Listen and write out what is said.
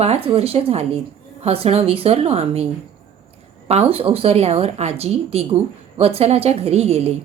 5 वर्षं झालीत, हसणं विसरलो आम्ही. पाऊस ओसरल्यावर आजी, दिगू वत्सलाच्या घरी गेले.